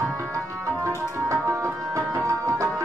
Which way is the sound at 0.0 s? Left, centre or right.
Right.